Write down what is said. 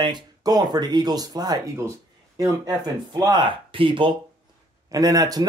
Saints. Going for the Eagles. Fly, Eagles. MF and fly, people. And then at tonight,